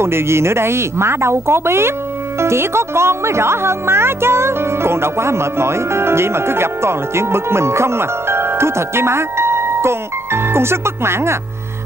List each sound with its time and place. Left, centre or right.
0.0 s speech: right